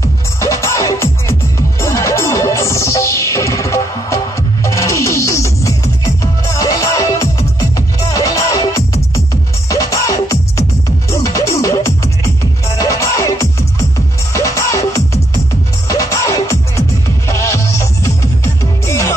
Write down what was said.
(no speech)